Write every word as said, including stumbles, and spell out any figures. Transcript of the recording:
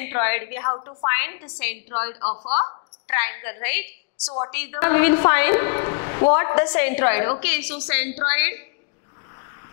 Centroid, we have to find the centroid of a triangle, right? So what is the, we will find what the centroid. Okay, so centroid.